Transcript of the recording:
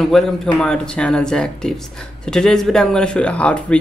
Welcome to my channel Jack Tips. So today's video I'm going to show you how to